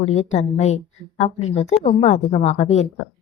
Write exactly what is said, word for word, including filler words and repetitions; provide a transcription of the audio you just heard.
கூடிய தன்மை அப்படின்றது ரொம்ப அதிகமாகவே இருக்கு.